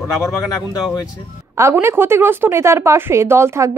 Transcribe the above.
Rubber বাগানে আগুন দেওয়া হয়েছে। আগুনে ক্ষতিগ্রস্ত নেতার পাশে দল থাকবে।